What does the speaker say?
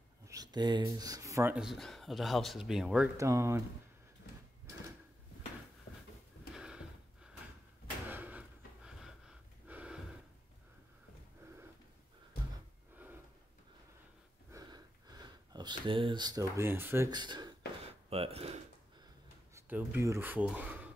Upstairs, front of the house is being worked on. Upstairs, still being fixed, but still beautiful.